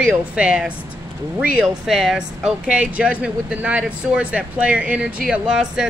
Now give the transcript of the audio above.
Real fast. Real fast. Okay, Judgment with the Knight of Swords, that player energy, a loss that